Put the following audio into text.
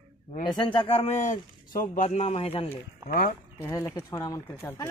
ऐसे चक्कर में सब बदनाम है जान ले। हां यह लेके छोड़ा मन के चलते।